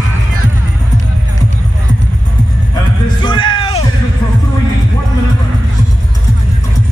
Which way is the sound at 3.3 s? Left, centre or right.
Centre.